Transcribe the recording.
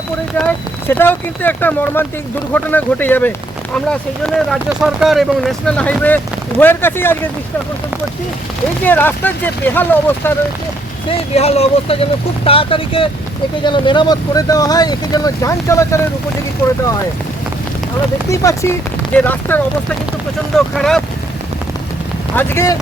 পড়ে যায়, সেটাও কিন্তু একটা মর্মান্তিক দুর্ঘটনা ঘটে যাবে। আমরা সেই জন্য রাজ্য সরকার এবং ন্যাশনাল হাইওয়ে উভয়ের কাছেই আজকে দৃষ্টি আকর্ষণ করছি, এই যে রাস্তার যে বেহাল অবস্থা রয়েছে, সেই বেহাল অবস্থা যেন খুব তাড়াতাড়িকে একে যেন মেরামত করে দেওয়া হয়, একে যেন যান চলাচলের উপযোগী করে দেওয়া হয়। আমরা দেখতেই পাচ্ছি যে রাস্তার অবস্থা কিন্তু প্রচণ্ড খারাপ। আজকে।